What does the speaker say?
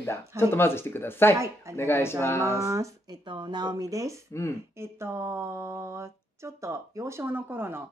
ちょっとまずしてください。はい、お願いします。直美です。うん。ちょっと幼少の頃の。